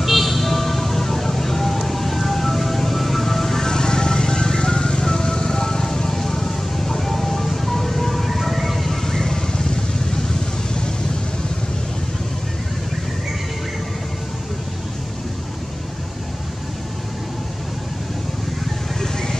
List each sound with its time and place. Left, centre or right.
0.0 s vehicle: centre
3.6 s music: left; by 8.9 s centre
9.0 s vehicle: centre